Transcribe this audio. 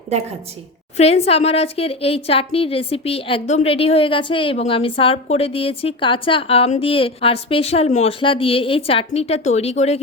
দেখাচ্ছি। ফ্রেন্ডস, আমার আজকের এই চাটনির রেসিপি একদম রেডি হয়ে গেছে এবং আমি সার্ভ করে দিয়েছি। কাঁচা আম দিয়ে আর স্পেশাল মশলা দিয়ে এই চাটনিটা তৈরি করে।